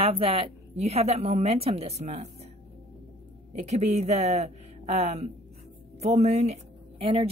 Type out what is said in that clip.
You have that momentum this month. It could be the full moon energy.